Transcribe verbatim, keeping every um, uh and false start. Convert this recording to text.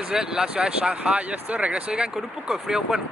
Desde la ciudad de Shanghai, ya estoy de regreso, oigan, con un poco de frío, bueno,